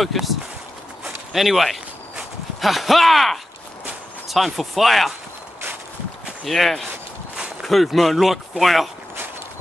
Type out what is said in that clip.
Focus. Anyway, ha ha! Time for fire. Yeah, caveman like fire.